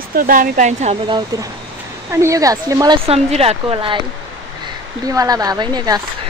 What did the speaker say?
यस्तो दामी पाइन्छ हाम्रो गाउँतिर। अनि यो घाँसले मलाई सम्झिरहेको होला है, बिमला भए बहिनी घाँस।